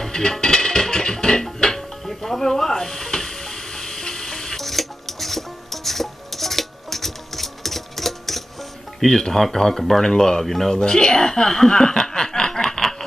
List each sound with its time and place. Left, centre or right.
0.0 s music: centre
2.0 s stir: centre
4.6 s music: centre
9.0 s speech: centre
10.8 s chuckle: left